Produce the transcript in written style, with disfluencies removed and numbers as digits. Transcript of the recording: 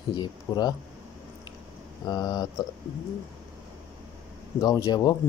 ये पूरा गांव जो है वो।